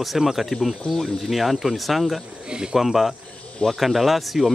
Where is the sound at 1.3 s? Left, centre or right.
Centre.